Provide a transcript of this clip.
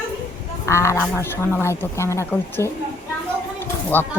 আর আমার সোনা ভাই তো ক্যামেরা করছে।